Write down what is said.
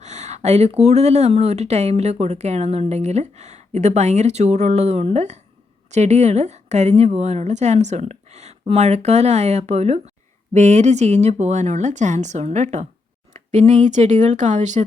അതിൽ കൂടുതൽ നമ്മൾ ഒരു ടൈമിൽ കൊടുക്കുകയാണെന്നുണ്ടെങ്കിൽ ഇത് ഭയങ്കര ചൂടുള്ളത് കൊണ്ട് ചെടികൾ കരിഞ്ഞു പോകാനുള്ള ചാൻസ് ഉണ്ട്. മഴക്കാലം ആയാൽ പോലും വേര് ചീഞ്ഞു പോകാനുള്ള ചാൻസ് ഉണ്ട് കേട്ടോ. പിന്നെ ഈ ചെടികൾക്ക് ആവശ്യ